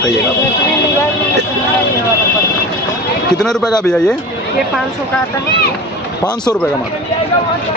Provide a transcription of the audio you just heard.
कितने रुपए का भैया ये? ये 500 का आता है। 500 रुपये का मात्र।